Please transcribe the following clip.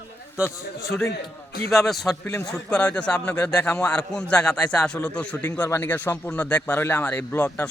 তো শুটিং কিভাবে short film shoot করা হইতেছে আপনাকে দেখামো, আর কোন জায়গাত আইছে আসলে তো শুটিং করবা নিকে সম্পূর্ণ দেখবার হইলে আমার এই ব্লগটা।